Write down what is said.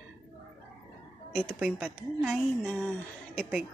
Ito po yung patunay na.